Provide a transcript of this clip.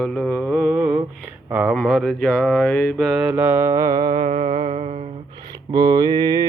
আমার যায় বেলা বয়ে।